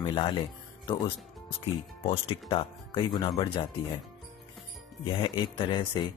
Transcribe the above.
मिला लें तो उसकी पौष्टिकता कई गुना बढ़ जाती है। यह एक तरह से।